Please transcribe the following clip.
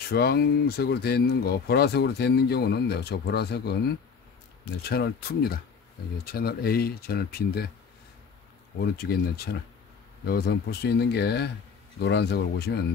주황색으로 되어 있는 거, 보라색으로 되어 있는 경우는 저 보라색은 채널 2입니다. 이게 채널 A, 채널 B인데 오른쪽에 있는 채널. 여기서는 볼 수 있는 게 노란색으로 보시면.